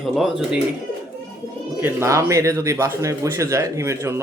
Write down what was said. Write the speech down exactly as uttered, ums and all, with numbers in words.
হলো যদি ওকে না মেরে যদি বাসনে বসে যায় ডিমের জন্য।